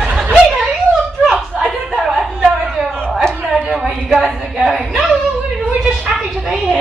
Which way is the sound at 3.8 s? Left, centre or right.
Centre.